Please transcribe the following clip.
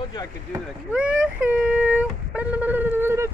Told you I could do that, kid. Woohoo!